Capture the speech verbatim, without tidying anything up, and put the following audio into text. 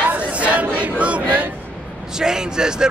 Assembly movement changes the